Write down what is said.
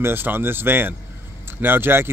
Mist on this van. Now, Jackie.